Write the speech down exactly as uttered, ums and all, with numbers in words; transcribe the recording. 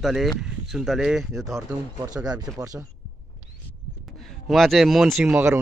सुन्तले सुन्तले यो धरतुङ पर्छ, गाविस पर्छ। उहाँ चाहिँ मोहन सिंह मगर।